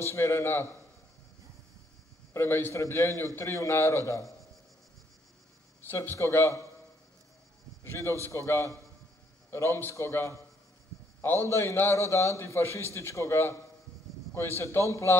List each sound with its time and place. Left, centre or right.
0.0 s a man's voice: left
2.3 s a man's voice: left
5.9 s a man's voice: left
7.9 s a man's voice: left